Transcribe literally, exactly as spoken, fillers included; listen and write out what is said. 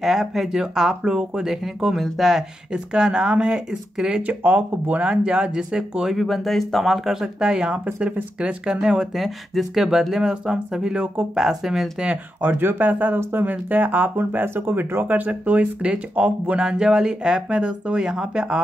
App है जो आप लोगों को देखने को मिलता है, इसका नाम है scratch of bonanza, जिसे कोई भी बंदा इस्तेमाल कर सकता है। यहाँ पे सिर्फ स्क्रैच करने होते हैं, जिसके बदले में दोस्तों हम सभी लोगों को पैसे मिलते हैं और जो पैसा दोस्तों मिलता है आप उन पैसों को विड्रॉ कर सकते हो scratch of bonanza वाली ऐप में। दोस्तों यहाँ पे आप।